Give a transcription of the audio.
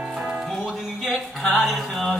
모든 게 가려져.